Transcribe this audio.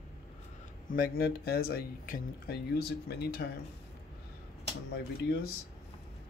Magnet, as I use it many times on my videos.